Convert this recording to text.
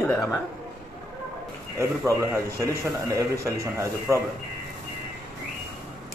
Every problem has a solution and every solution has a problem.